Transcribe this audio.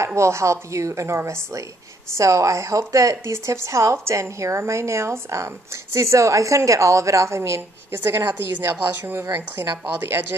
That will help you enormously. So I hope that these tips helped, and here are my nails. See, so I couldn't get all of it off. I mean, you're still gonna have to use nail polish remover and clean up all the edges.